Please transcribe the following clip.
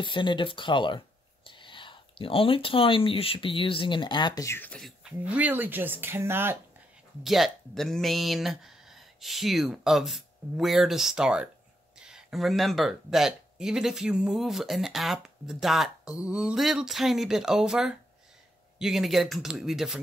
Definitive color. The only time you should be using an app is you really just cannot get the main hue of where to start. And remember that even if you move an app, the dot a little tiny bit over, you're going to get a completely different